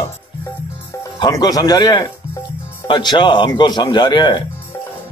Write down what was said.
हमको समझा रहे है? अच्छा, हमको समझा रहे है।